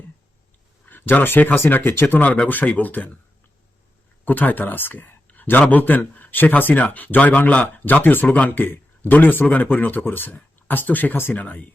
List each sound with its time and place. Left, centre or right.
0.9 s speech: left
4.3 s a man's voice: left